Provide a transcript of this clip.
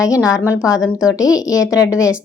అలాగే నార్మల్ పాదంతో ఏ థ్రెడ్ వేస్తే.